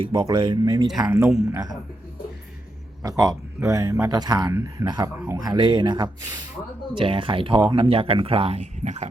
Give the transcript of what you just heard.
บอกเลยไม่มีทางนุ่มนะครับ ประกอบด้วยมาตรฐานนะครับของฮาร์เลย์นะครับ แจไข torque น้ำยากันคลายนะครับ